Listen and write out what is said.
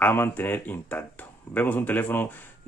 A mantener intacto. Vemos un teléfono.